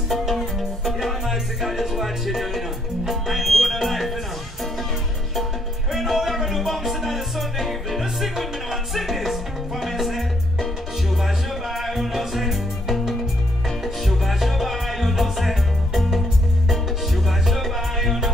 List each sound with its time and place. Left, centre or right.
0.3 s music: centre
3.1 s speech: centre
5.9 s music: centre